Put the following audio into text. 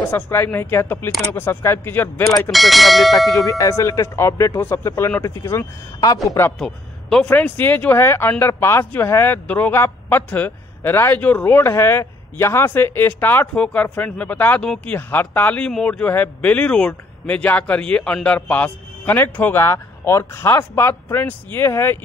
Subscribe नहीं किया है तो प्लीज़ चैनल को सब्सक्राइब कीजिए और bell icon press कर लीजिए ताकि जो भी ऐसे लेटेस्ट अपडेट हो सबसे पहले नोटिफिकेशन आपको प्राप्त हो। तो फ्रेंड्स ये जो है अंडरपास जो है दरोगा पथ राय जो रोड है यहाँ से स्टार्ट होकर फ्रेंड्स मैं बता दूं कि हड़ताली मोड़ जो है बेली रोड में जाकर ये अंडरपास कनेक्ट होगा। और ख़ास बात फ्रेंड्स ये है।